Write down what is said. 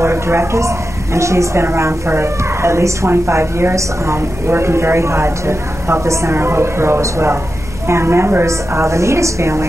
Board of Directors, and she's been around for at least 25 years, working very hard to help the Center of Hope grow as well. And members of Anita's family.